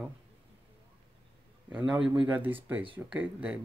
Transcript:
And now we got this page, okay?